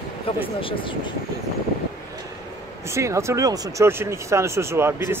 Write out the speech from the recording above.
Kafasından aşağı sıçmış. Hüseyin, hatırlıyor musun? Churchill'in iki tane sözü var. Birisi